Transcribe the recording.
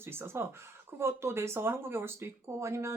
수 있어서 그것도 내서 한국에 올 수도 있고 아니면.